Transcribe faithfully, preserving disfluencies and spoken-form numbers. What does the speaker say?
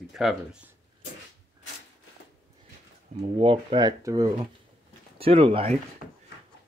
Covers. I'm gonna walk back through to the light.